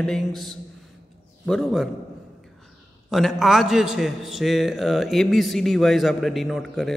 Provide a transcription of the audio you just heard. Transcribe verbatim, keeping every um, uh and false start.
Headings, બરોબર? અને આ જે છે જે એબીસીડી વાઇઝ આપણે ડિનોટ કરે.